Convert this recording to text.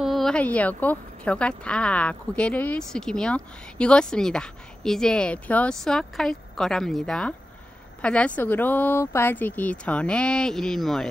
하려고 벼가 다 고개를 숙이며 익었습니다. 이제 벼 수확할 거랍니다. 바닷속으로 빠지기 전에 일몰.